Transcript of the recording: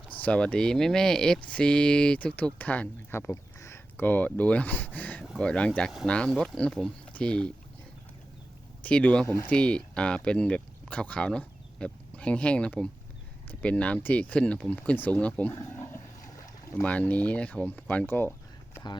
สวัสดีแม่แม่ FC ทุกท่านนะครับผม ก็ดูนะ ก็หลังจากน้ำลดนะผมที่ดูนะผมที่เป็นแบบขาวๆเนาะแบบแห้งๆนะผม จะเป็นน้ำที่ขึ้นนะผมขึ้นสูงนะผม ประมาณนี้นะครับผมควานก็พา